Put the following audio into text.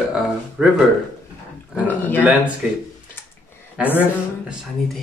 River and the landscape. And we have a sunny day.